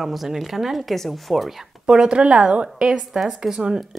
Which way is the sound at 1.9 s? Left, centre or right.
Centre.